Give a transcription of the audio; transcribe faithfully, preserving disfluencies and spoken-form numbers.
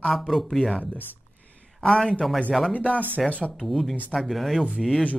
apropriadas. Ah, então, mas ela me dá acesso a tudo, Instagram, eu vejo.